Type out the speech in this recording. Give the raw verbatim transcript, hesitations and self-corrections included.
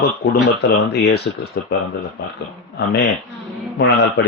குடும்பத்துல வந்து இயேசு கிறிஸ்து பிறந்ததை பார்க்கிறோம். ஆமென். முழங்கால்.